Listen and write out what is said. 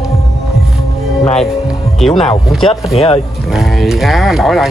Này kiểu nào cũng chết Nghĩa ơi. Này á, đổi lại.